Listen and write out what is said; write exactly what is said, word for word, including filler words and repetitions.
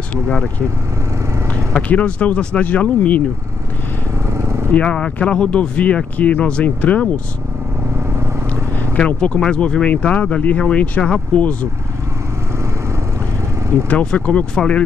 Esse lugar aqui. Aqui nós estamos na cidade de Alumínio. E a, aquela rodovia que nós entramos, que era um pouco mais movimentada, ali realmente é Raposo. Então foi como eu falei.